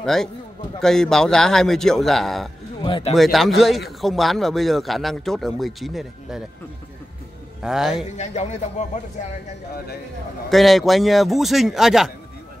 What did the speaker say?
Đấy, cây báo giá 20 triệu giả 18 rưỡi không bán và bây giờ khả năng chốt ở 19 đây này, đây này. Đấy. Cây này của anh Vũ Sinh, à chà.